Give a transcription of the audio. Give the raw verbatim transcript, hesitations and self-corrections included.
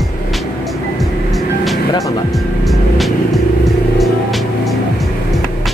Berapa, Mbak?